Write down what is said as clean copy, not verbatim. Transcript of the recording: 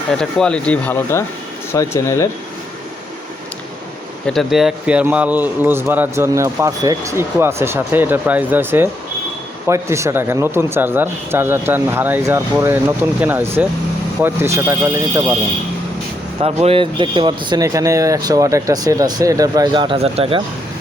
এটা কোয়ালিটি ভালোটা, 6 চ্যানেলের। এটা দিয়ে এক পেয়ার মাল লুজ বাড়ার জন্য পারফেক্ট, ইকো আছে সাথে। এটা প্রাইস দেওয়া হয়েছে 3500 টাকা। নতুন চার্জার, চার্জারটা হারাই যাওয়ার পরে নতুন কেনা হয়েছে, 3500 টাকা হলে নিতে পারবেন। তারপরে দেখতে পাচ্ছেন এখানে 100 ওয়াট একটা সেট আছে, এটার প্রাইস 8000 টাকা।